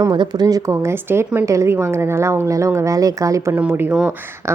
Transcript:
புரிஞ்சுக்கோங்க. ஸ்டேட்மெண்ட் எழுதி வாங்குறதுனால அவங்களால உங்கள் வேலையை காலி பண்ண முடியும்.